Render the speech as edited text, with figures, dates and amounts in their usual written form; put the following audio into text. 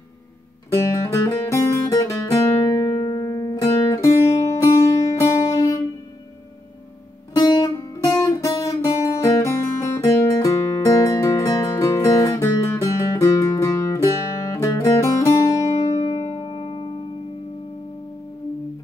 (no speech)